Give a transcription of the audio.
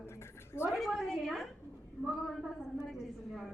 ఓడిపోతే మొగమంతా సన్నగా చేస్తుండేవాడు.